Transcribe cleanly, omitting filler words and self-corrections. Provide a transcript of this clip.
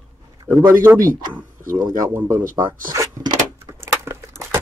Everybody go deep, because we only got one bonus box.